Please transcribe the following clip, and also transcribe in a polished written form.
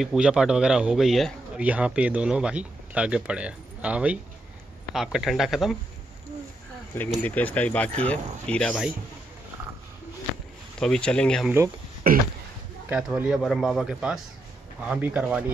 पूजा पाठ वगैरह हो गई है और यहाँ पे दोनों भाई लागे पड़े हैं। हाँ भाई आपका ठंडा ख़त्म, लेकिन दीपेश का ही बाकी है, पी रहा भाई। तो अभी चलेंगे हम लोग कैथवलिया बरम बाबा के पास, वहाँ भी करवानी।